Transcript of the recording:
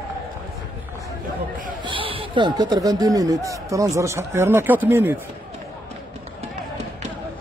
كان 90 minutes ترانزر شحال يرنا 4 minutes.